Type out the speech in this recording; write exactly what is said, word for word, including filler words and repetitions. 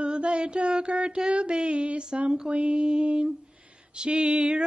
They took her to be some queen. She